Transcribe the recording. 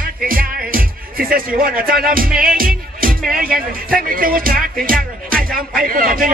She says she wanna tell a man, man, send me too short for her. I am 5 foot.